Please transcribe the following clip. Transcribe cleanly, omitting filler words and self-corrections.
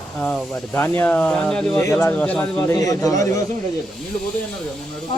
వాటి ధాన్య జలాదివాసం కింద చేద్దాం. జలాదివాసం ఇక్కడ చేద్దాం. నీళ్ళు పోతాయి అన్నారు కదా మొన్న.